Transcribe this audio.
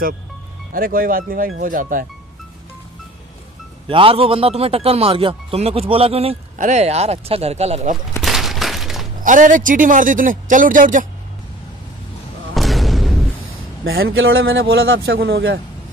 अरे कोई बात नहीं भाई, हो जाता है। यार वो बंदा तुम्हें टक्कर मार गया, तुमने कुछ बोला क्यों नहीं? अरे यार अच्छा घर का लग रहा था। अरे अरे चीटी मार दी तूने, चल उठ जा उठ जा। बहन के लोड़े मैंने बोला था अपशगुन हो गया।